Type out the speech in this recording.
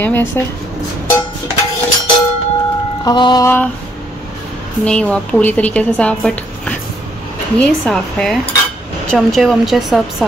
हैं वैसे। नहीं हुआ पूरी तरीके से साफ, बट ये साफ है। चमचे वमचे सब साफ।